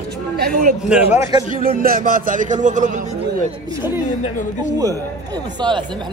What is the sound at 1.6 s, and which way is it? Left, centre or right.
A man's voice, right.